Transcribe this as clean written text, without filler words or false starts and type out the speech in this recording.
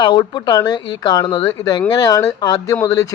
ഔട്ട്പുട്ടാണ് ഈ കാണുന്നത്. ഇതെങ്ങനെയാണ് ആദ്യം മുതൽ